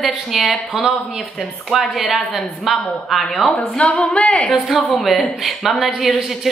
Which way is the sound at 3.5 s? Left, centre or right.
Centre.